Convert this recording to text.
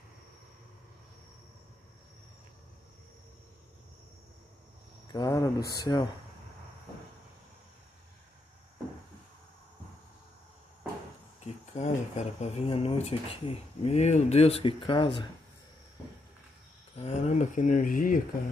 Cara do céu. Que casa, cara, pra vir à noite aqui. Meu Deus, que casa. Caramba, que energia, cara.